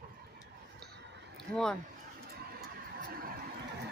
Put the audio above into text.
Come on.